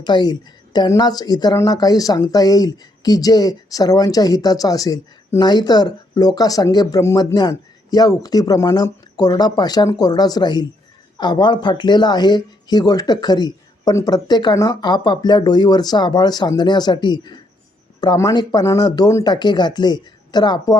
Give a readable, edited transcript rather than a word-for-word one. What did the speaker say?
येईल, त्यांनाच इतरांना काही सांगता येईल की जे सर्वांच्या हिताचं असेल. नाहीतर लोका सांगे ब्रह्मज्ञान या उक्तीप्रमाणे कोरडा पाषाण कोरडाच राहील. आभाळ फाटलेलं आहे ही गोष्ट खरी, पण प्रत्येकानं आपापल्या डोईवरचं आभाळ सांधण्यासाठी प्रामाणिकपणानं दोन टाके घातले तर आपोआप.